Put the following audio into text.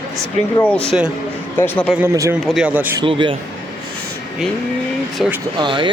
Spring rollsy też na pewno będziemy podjadać w ślubie. I coś tu. A,